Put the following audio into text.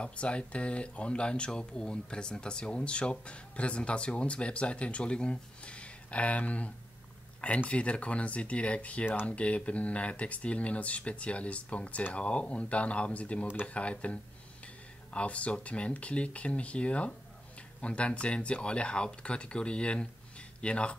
Hauptseite, Online-Shop und Präsentationsshop, Präsentationswebseite, Entschuldigung. Entweder können Sie direkt hier angeben textil-spezialist.ch und dann haben Sie die Möglichkeiten auf Sortiment klicken hier und dann sehen Sie alle Hauptkategorien je nach